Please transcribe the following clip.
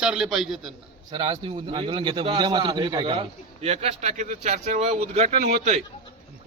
विचारले पाहिजे त्यांना. सर, आज तुम्ही आंदोलन घेता, उद्या मात्र तुम्ही काय कराल? एकाच टाकीचं चार चार वेळा उद्घाटन होत आहे.